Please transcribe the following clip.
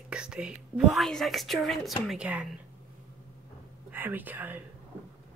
60. Why is extra rinse on again? There we go.